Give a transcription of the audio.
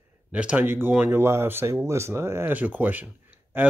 Next time you go on your live, say, well, listen, I asked you a question.